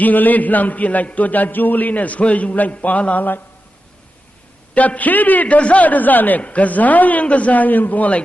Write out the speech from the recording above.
ရင်ကလေးလှမ်းပစ်လိုက်၊ တော်ကြာကြိုးကလေးနဲ့ဆွဲယူလိုက် ပါလာလိုက်၊ တဖြည်းဖြည်းတစတစနဲ့ ကစားရင်းကစားရင်းသွားလိုက်။